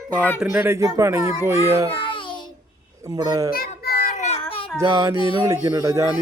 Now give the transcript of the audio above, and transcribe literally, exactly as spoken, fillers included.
പാട്ടിന്റെ ഇടയ്ക്ക് പിണങ്ങിപ്പോയ നമ്മുടെ ജാൻവീനെ വിളിക്കുന്നുട്ടോ. ജാൻവി.